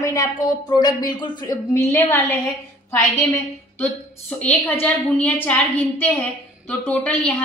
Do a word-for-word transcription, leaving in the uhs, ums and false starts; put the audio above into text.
महीने आपको वो प्रोडक्ट बिल्कुल मिलने वाले हैं फायदे में। तो एक हजार गुनिया चार गिनते हैं तो टोटल यहाँ।